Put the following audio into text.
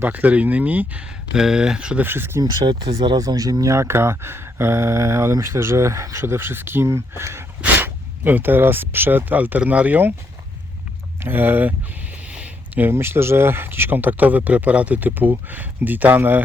Bakteryjnymi, przede wszystkim przed zarazą ziemniaka, ale myślę, że przede wszystkim teraz przed alternarią. Myślę, że jakieś kontaktowe preparaty typu Ditane.